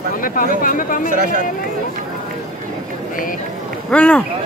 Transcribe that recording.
Πάμε, πάμε, πάμε, πάμε. Έλα.